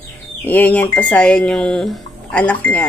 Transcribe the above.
Yan pasayan yung anak niya.